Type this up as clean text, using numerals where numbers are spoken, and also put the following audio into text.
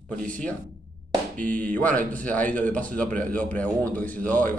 Policía. Y bueno, entonces ahí yo de paso yo pregunto, qué sé yo, y